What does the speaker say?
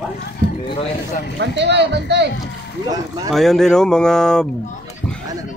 Bantay, bay, bantay. Ayan din oh, mga.